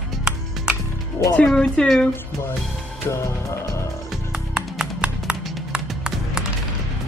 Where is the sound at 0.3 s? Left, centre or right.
Centre.